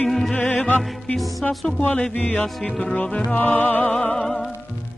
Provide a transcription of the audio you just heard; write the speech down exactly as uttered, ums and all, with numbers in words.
Stringeva, chissà su quale via si troverà.